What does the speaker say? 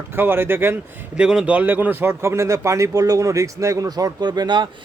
খাবার। এই দেখেন, এটা কোনো দললে কোনো শর্ট খাবে না, পানি পড়লেও কোনো রিস্ক নাই, কোনো শর্ট করবে না।